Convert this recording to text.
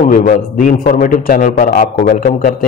Viewers, दी informative channel पर आपको welcome करते।